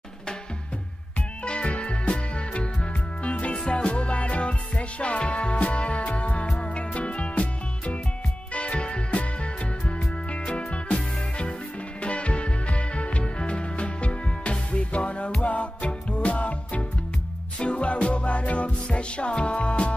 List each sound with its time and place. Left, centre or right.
1.4 s music: left